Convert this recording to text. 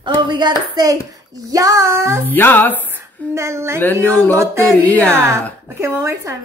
Oh, we got to say yes. Yes. Millennial Loteria. Okay, one more time.